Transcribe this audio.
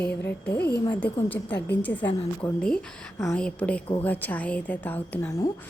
Favourite. ఈ మధ్య కొంచెం తగ్గించేసాను అనుకోండి, ఎప్పుడు ఎక్కువగా చాయ్ అయితే తాగుతున్నాను.